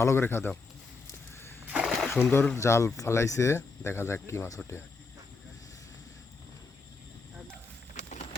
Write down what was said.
ভালো করে খা দাও। সুন্দর জাল ফালাইছে, দেখা যাক কি মাছ ওঠে।